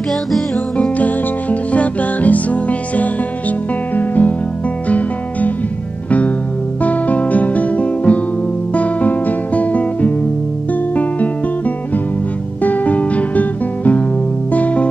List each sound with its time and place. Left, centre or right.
0.7 s music: left
12.6 s music: left